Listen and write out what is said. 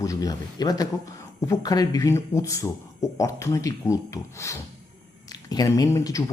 উপযোগী হবে। এবার দেখো উপক্ষারের বিভিন্ন উৎস ও অর্থনৈতিক গুরুত্ব। এখানে মেন মেন কিছু।